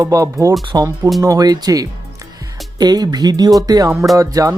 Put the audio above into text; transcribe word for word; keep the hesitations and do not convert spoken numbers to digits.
Vote সম্পূর্ণ হয়েছে। এই ভিডিওতে আমরা জান।